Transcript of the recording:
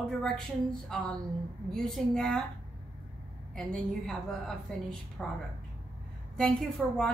Directions on using that, and then you have a finished product. Thank you for watching.